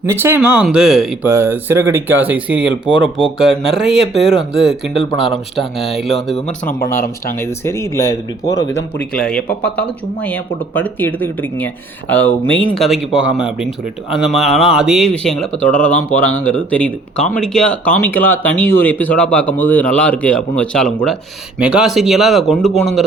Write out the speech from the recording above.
நிச்சயமாக வந்து இப்போ சிறகடிக்க ஆசை சீரியல் போகிற போக்க நிறைய பேர் வந்து கிண்டல் பண்ண ஆரம்பிச்சிட்டாங்க, இல்லை வந்து விமர்சனம் பண்ண ஆரம்பிச்சிட்டாங்க. இது சரியில்லை, இது இப்படி போகிற விதம் பிடிக்கல, எப்போ பார்த்தாலும் சும்மா ஏன் போட்டு படுத்தி எடுத்துக்கிட்டு இருக்கீங்க, மெயின் கதைக்கு போகாமல் அப்படின்னு சொல்லிட்டு அந்த ஆனால் அதே விஷயங்களை இப்போ தொடர தான் போகிறாங்கங்கிறது தெரியுது. காமிக்கலாக தனி ஒரு எபிசோடாக பார்க்கும்போது நல்லா இருக்குது அப்படின்னு வச்சாலும் கூட மெகா சீரியலாக அதை கொண்டு போகணுங்கிறது.